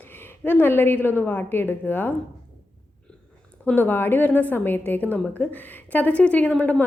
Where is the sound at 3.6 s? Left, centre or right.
Left.